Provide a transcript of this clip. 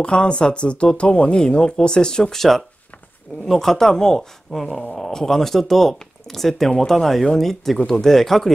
観察とともに濃厚接触者の方も、他の人と接点を持たないようにっていうことで隔離。